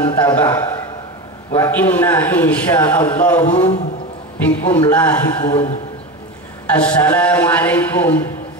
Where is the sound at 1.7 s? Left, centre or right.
Centre.